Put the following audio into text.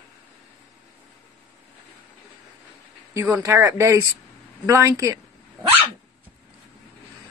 You gonna tear up Daddy's blanket?